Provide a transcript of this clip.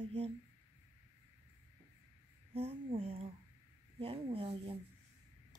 William. Young Will. Young William.